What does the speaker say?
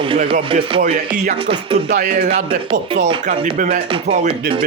Ciągle robię swoje i jakoś tu daję radę. Po co kradliby me utwory, gdyby